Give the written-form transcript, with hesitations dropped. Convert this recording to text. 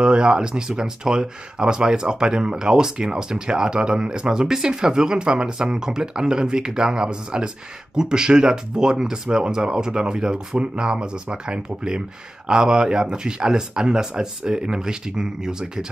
Ja, alles nicht so ganz toll. Aber es war jetzt auch bei dem Rausgehen aus dem Theater dann erstmal so ein bisschen verwirrend, weil man ist dann einen komplett anderen Weg gegangen, aber es ist alles gut beschildert worden, dass wir unser Auto dann auch wieder gefunden haben. Also es war kein Problem. Aber ja, natürlich alles anders als in einem richtigen Musical.